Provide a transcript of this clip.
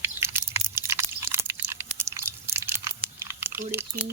થોડીક.